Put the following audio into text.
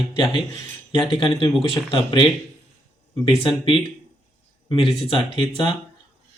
साहित्य आहे. या ठिकाणी तुम्ही बघू शकता ब्रेड, बेसन पीठ, मिरचीचा ठेचा.